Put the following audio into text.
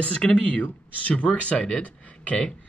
This is going to be you, super excited, okay?